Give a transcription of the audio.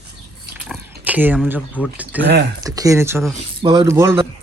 খেয়ে আমরা যাবো ভোট দিতে। হ্যাঁ। তো খেয়ে নে চলো। বাবা একটু বল।